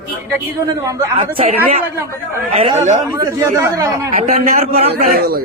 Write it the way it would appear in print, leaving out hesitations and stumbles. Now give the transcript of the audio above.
এটা কি জন্য দেবো আমরা? আমাদের আচ্ছা, এটা কাজে লাগলে আমরা দিতাম। এটা নেওয়ার পর আপনার।